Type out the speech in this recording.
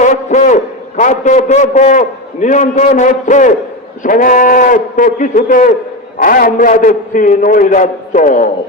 হচ্ছে, খাদ্যদ্রব্য নিয়ন্ত্রণ হচ্ছে, সমস্ত কিছুতে আমরা দেখছি নৈরাজ্য।